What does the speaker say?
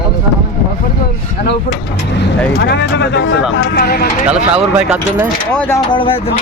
এই যে আমরা দেখছিলাম। তাহলে সাগর ভাই কার জন্য? ওই বড় ভাইয়ের জন্য।